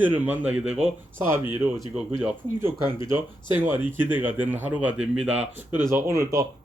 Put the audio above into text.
만나게 되고 사업이 이루어지고, 그죠? 풍족한, 그죠? 생활이 기대가 되는 하루가 됩니다. 그래서 오늘 또.